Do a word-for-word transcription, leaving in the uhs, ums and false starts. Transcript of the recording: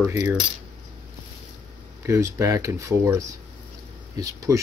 Here goes back and forth, is pushed.